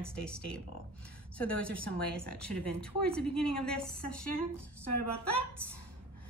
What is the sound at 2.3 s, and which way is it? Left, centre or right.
A woman's voice, centre.